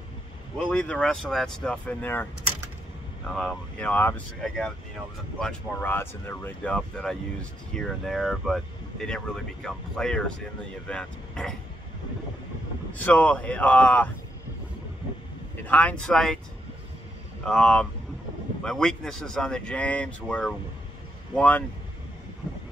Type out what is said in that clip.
We'll leave the rest of that stuff in there. You know, obviously I got, you know, a bunch more rods in there rigged up that I used here and there, but they didn't really become players in the event. So, in hindsight, my weaknesses on the James were, one,